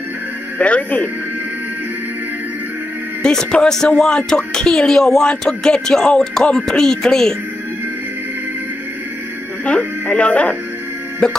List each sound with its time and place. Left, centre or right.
0.6 s speech: left
3.2 s speech: centre
9.7 s speech: left